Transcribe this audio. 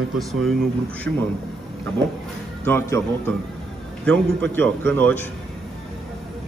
Possui no grupo Shimano, tá bom? Então aqui, ó, voltando. Tem um grupo aqui, ó, canote.